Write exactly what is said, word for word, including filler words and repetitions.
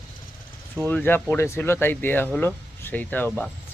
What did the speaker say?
চুল যা পড়েছিল তাই দেয়া হলো, সেইটাও বাঁচছে।